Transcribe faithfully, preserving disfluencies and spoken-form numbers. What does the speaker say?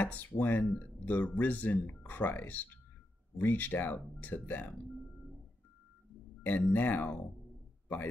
That's when the risen Christ reached out to them. And now, by